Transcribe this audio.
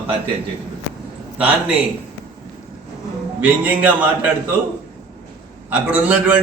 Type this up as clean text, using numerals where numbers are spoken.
Party అధ్యక్షుడు. దాన్ని వ్యంగ్యంగా మాట్లాడుతూ అక్కడ ఉన్నటువంటి.